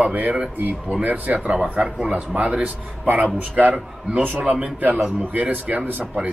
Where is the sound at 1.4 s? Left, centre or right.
Right.